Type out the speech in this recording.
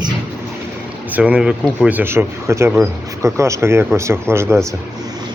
Це вони викупуються, щоб хоча б в какашках якось охлаждатися.